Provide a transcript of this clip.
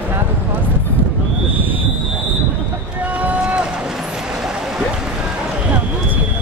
Não, mentira.